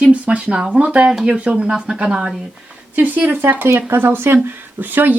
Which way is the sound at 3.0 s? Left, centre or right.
Right.